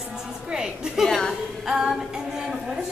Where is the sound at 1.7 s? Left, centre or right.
Centre.